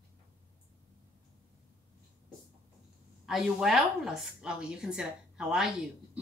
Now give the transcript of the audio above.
Are you well? Like you can say, how are you?